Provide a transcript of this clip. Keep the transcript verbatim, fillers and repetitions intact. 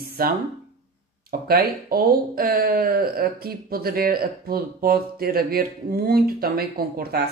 Ok? Ou uh, aqui poderia, pode ter a ver muito também com cortar.